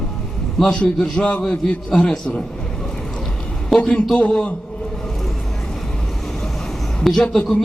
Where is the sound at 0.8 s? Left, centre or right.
Left.